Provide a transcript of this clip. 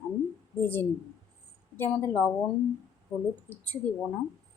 আমি ভেজে নেব। এটার মধ্যে লবণ, হলুদ কিচ্ছু দেবো না।